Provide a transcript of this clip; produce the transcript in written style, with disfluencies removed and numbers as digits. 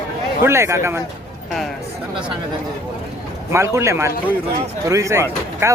कुठला आहे काका माल? हा. माल कुठला आहे माल? रुईचा आहे. काय?